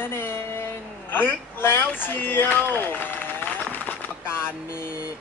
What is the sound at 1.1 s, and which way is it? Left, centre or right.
Speech, left.